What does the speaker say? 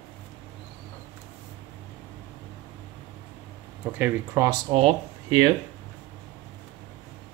Okay, we cross off here.